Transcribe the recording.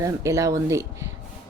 ఎలా ఉంది?